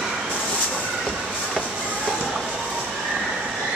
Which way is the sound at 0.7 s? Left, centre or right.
Centre.